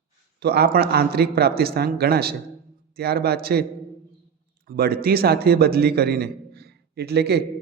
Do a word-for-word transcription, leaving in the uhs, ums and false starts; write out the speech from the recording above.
તો આ પણ આંતરિક પ્રાપ્તિ સ્થાન ગણાશે. ત્યારબાદ છે બઢતી સાથે બદલી કરીને, એટલે કે.